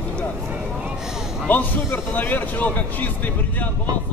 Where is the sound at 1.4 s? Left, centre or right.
Left.